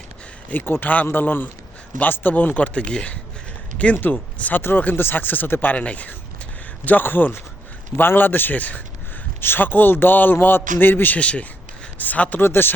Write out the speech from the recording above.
এই কোটা আন্দোলন বাস্তবায়ন করতে গিয়ে, কিন্তু ছাত্ররা কিন্তু সাকসেস হতে পারে নাই। যখন বাংলাদেশের সকল দল মত নির্বিশেষে ছাত্রদের।